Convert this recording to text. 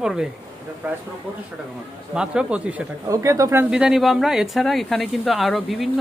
পড়বে? এটা প্রাইস পুরো 2500 টাকা মাত্র। মাত্র 2500 টাকা। ওকে, তো ফ্রেন্ডস বিদায় নিব আমরা। এছাড়া এখানে কিন্তু আরো বিভিন্ন।